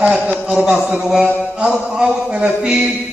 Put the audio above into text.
آخر 4 سنوات 34.